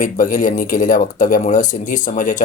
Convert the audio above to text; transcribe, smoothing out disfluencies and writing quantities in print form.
अमित बघेल यांनी केलेल्या वक्तव्यामुळे सिंधी समाजाच्या.